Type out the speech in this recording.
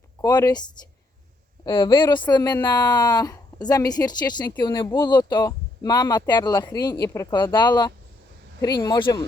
Користь. Виросли ми на замість гірчичників не було, то мама терла хрінь і прикладала. Хрінь може.